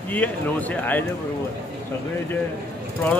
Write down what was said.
ती NOC आयले बरोबर सगळे जे ट्रॉलर.